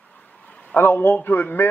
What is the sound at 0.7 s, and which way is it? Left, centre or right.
Speech, left.